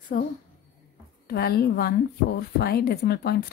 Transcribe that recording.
So 12, 1, 4, 5 decimal points.